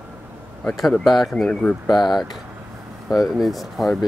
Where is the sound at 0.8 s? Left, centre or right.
Centre.